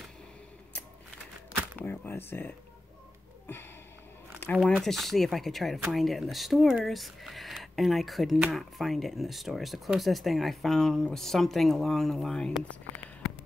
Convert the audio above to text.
Where was it? I wanted to see if I could try to find it in the stores, and I could not find it in the stores. The closest thing I found was something along the lines.